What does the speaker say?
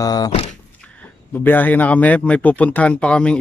Babiyahe na kami. May pupuntahan pa kaming